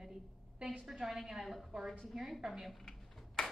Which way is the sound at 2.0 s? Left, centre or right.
Centre.